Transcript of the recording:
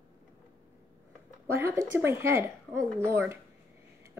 What happened to my head? Oh lord.